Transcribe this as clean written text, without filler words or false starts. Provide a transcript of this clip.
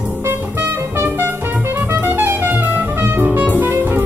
(no speech)